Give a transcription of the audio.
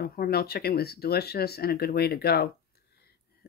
Hormel chicken was delicious and a good way to go.